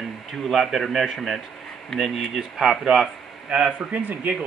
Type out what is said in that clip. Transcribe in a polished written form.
do a lot better measurement. And then you just pop it off. For grins and giggles,